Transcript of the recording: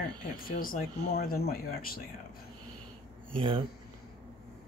It feels like more than what you actually have. Yeah.